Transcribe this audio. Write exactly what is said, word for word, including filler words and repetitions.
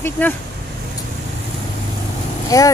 Na. Ayan.